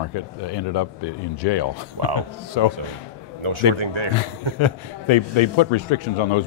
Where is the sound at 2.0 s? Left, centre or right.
Right.